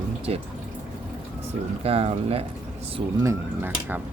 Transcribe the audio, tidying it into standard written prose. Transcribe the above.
07 09 และ 01 นะครับ